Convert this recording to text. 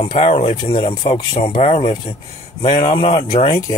powerlifting, that I'm focused on powerlifting, man, I'm not drinking.